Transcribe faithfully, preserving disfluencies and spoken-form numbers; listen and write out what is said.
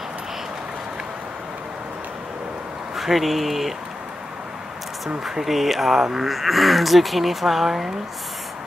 Pretty, some pretty um, zucchini flowers.